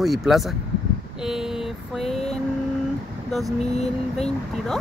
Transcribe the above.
¿Y plaza? Fue en 2022.